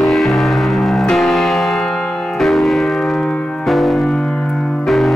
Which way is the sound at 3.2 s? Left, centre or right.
Centre.